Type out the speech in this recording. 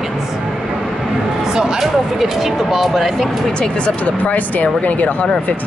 So I don't know if we get to keep the ball, but I think if we take this up to the prize stand, we're going to get 150